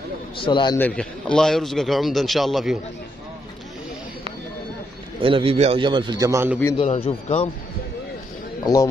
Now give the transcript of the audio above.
الصلاة على النبي، الله يرزقك يا عمده ان شاء الله فيهم. هنا في بيع وجمل في الجماعة النوبيين دول، هنشوف كام. اللهم.